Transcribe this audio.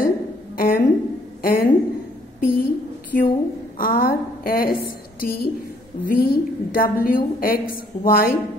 L, M, N, P, Q, R, S, T, V, W, X, Y.